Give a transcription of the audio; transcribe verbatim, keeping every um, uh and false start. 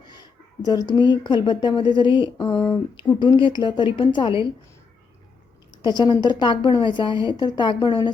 जर तुम्ही खलबत्त्यामध्ये जरी कुटून घेतलं तरी पण चालेल. त्याच्यानंतर ताक बनवायचं आहे. तर ताक बनवण्यासाठी.